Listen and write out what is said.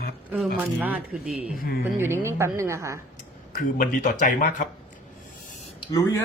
เออมันราดคือดี คุณอยู่นิ่งๆแป๊บนึงนะคะ คือมันดีต่อใจมากครับ ลุยฮะ